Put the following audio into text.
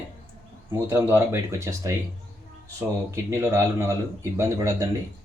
మూత్రం ద్వారా బయటకు వచ్చేస్తాయి. సో కిడ్నీలో రాళ్ళు ఉన్న వాళ్ళు ఇబ్బంది పడొద్దండి.